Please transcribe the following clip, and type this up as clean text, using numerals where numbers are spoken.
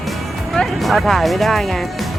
เราถ่ายไม่ได้ไง